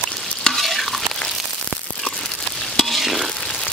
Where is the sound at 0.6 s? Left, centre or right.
Centre.